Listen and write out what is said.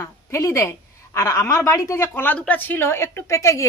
ফেলি দেয়। আর আমার বাড়িতে যে কলা দুটো ছিল একটু পেকে গিয়ে।